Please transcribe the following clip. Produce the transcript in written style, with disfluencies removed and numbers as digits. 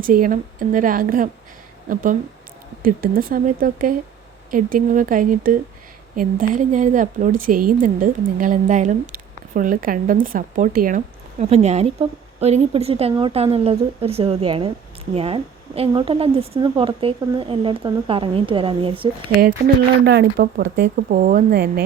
ചെയ്യണം എന്നൊരാഗ്രഹം. അപ്പം കിട്ടുന്ന സമയത്തൊക്കെ എഡിറ്റിങ്ങൊക്കെ കഴിഞ്ഞിട്ട് എന്തായാലും ഞാനിത് അപ്ലോഡ് ചെയ്യുന്നുണ്ട്. നിങ്ങളെന്തായാലും ഫുള്ള് കണ്ടൊന്ന് സപ്പോർട്ട് ചെയ്യണം. അപ്പം ഞാനിപ്പം ഒരുങ്ങി പിടിച്ചിട്ട് എങ്ങോട്ടാണെന്നുള്ളത് ഒരു ചോദ്യമാണ്. ഞാൻ എങ്ങോട്ടല്ല, ജസ്റ്റ് ഒന്ന് പുറത്തേക്കൊന്ന് എല്ലായിടത്തും ഒന്ന് കറങ്ങിയിട്ട് വരാമെന്ന് വിചാരിച്ചു. ഏട്ടനുള്ളതുകൊണ്ടാണിപ്പോൾ പുറത്തേക്ക് പോകുന്നത് തന്നെ.